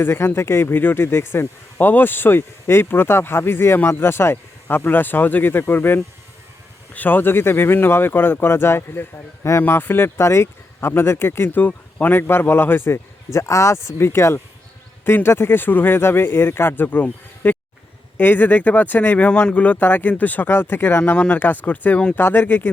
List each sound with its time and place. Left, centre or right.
0.0 s speech: left